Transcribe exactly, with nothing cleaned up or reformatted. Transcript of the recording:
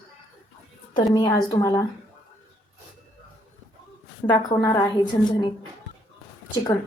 तर मी आज तुम्हाला दाखवणार आहे झणझणीत चिकन.